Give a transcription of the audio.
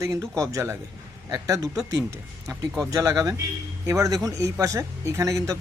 কিন্তু কবজা লাগে, একটা দুটো তিনটে আপনি কবজা লাগাবেন। এবার দেখুন এই পাশে এখানে কিন্তু।